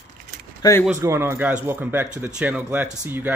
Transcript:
Hey, what's going on, guys? Welcome back to the channel. Glad to see you guys.